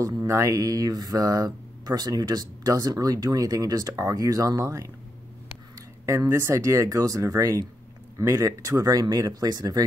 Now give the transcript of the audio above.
Naive person who just doesn't really do anything and just argues online. And this idea goes in a very meta place in a very